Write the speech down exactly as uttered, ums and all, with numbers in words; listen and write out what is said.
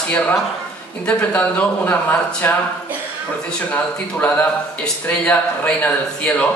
Sierra, interpretando una marcha procesional titulada Estrella Reina del Cielo.